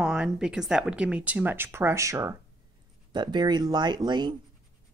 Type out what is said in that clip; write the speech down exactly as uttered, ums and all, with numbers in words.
On because that would give me too much pressure, but very lightly.